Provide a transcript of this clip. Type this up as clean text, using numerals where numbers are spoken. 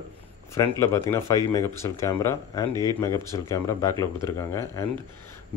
ஃப்ரண்ட்டில் பார்த்தீங்கன்னா 5 mega pixel camera and 8 mega pixel camera பேக்கில் கொடுத்துருக்காங்க. அண்ட்